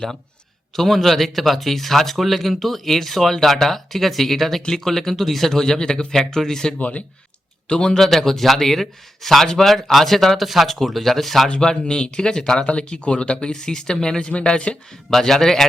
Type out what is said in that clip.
তো বন্ধুরা দেখতে পাচ্ছ, এই সার্চ করলে কিন্তু erase all data, ঠিক আছে, এটাতে ক্লিক করলে কিন্তু রিসেট হয়ে যাবে, যেটাকে ফ্যাক্টরি রিসেট বলে। তো বন্ধুরা দেখো, যাদের সার্চ বার আছে তারা তো সার্চ করলো, যাদের সার্চ বার নেই, ঠিক আছে, তারা তাহলে কি করবে? দেখো, এই সিস্টেম ম্যানেজমেন্ট আছে, বা যাদের